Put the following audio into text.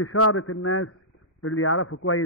استشارة الناس اللي يعرفوا كويس.